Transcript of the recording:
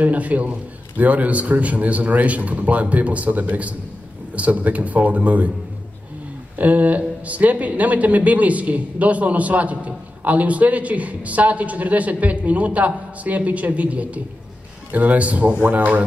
Na filmu. The audio description is a narration for the blind people so that they can follow the movie. Slijepi, nemojte me biblijski doslovno shvatiti, ali u sljedećih sati 45 minuta slijepi će vidjeti. In the next 1 hour and